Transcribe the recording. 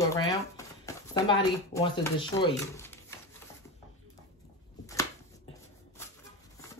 Around. Somebody wants to destroy you.